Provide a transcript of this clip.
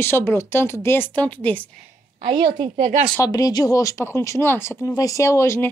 Sobrou tanto desse, tanto desse. Aí eu tenho que pegar a sobrinha de roxo pra continuar. Só que não vai ser hoje, né?